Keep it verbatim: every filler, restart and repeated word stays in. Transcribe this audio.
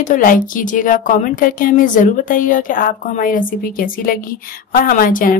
तो लाइक कीजिएगा, कमेंट करके हमें ज़रूर बताइएगा कि आपको हमारी रेसिपी कैसी लगी और हमारे चैनल।